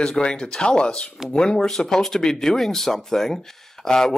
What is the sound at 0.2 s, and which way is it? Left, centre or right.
Speech, centre.